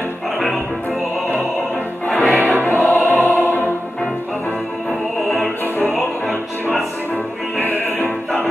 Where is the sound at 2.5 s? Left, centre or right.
Left.